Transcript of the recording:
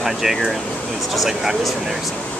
Behind Jagger, and it was just like practice from there. So.